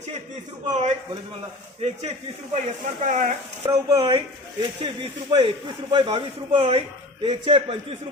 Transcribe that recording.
130 रुपये बोले तुम्हाला, 130 रुपये एस मार्क आहे. रुपये, 120 रुपये, 21 रुपये, 22 रुपये, 125.